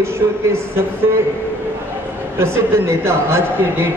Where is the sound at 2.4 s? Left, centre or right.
Right.